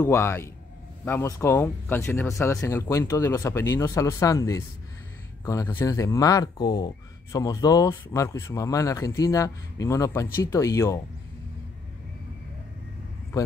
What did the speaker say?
Uruguay. Vamos con canciones basadas en el cuento de los Apeninos a los Andes, con las canciones de Marco, Somos Dos, Marco y su mamá en la Argentina, Mi mono Panchito y yo. Pueden